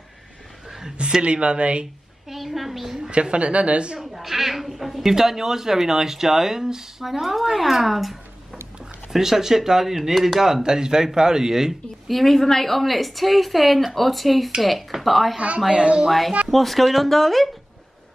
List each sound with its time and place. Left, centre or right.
0.7 s a sound: centre
1.2 s a woman's voice: right
2.2 s a sound: centre
3.1 s a woman's voice: right
4.0 s a woman's voice: centre
10.4 s speech: centre
12.1 s a woman's voice: centre
15.3 s a woman's voice: right
16.1 s a woman's voice: centre